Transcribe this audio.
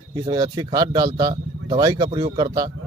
इसमें अच्छी खाद डालता, दवाई का प्रयोग करता।